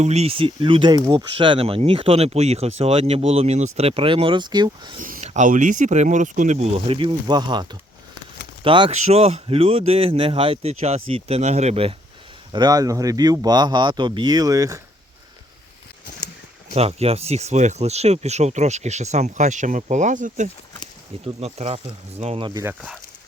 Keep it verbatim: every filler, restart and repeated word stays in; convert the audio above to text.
В лісі людей взагалі нема, ніхто не поїхав. Сьогодні було мінус три приморозків, а в лісі приморозку не було, грибів багато. Так що, люди, не гайте час, їдьте на гриби. Реально грибів багато, білих. Так, я всіх своїх лишив, пішов трошки ще сам хащами полазити. І тут натрапив знову на біляка.